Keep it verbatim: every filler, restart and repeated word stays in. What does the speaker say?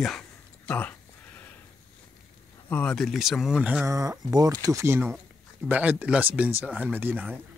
آه. هذه اللي يسمونها بورتوفينو بعد لاسبنزا، هالمدينة هاي.